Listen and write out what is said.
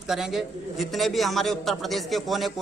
करेंगे। जितने भी हमारे उत्तर प्रदेश के कोने।